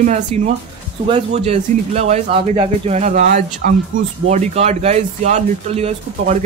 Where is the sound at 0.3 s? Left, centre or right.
Centre.